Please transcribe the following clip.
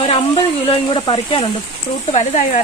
ഒരു 50 കിലോയും കൂടെ പറിക്കാനുണ്ട്. ഫ്രൂട്ട് വലുതായി.